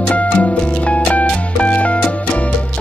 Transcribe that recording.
(no speech)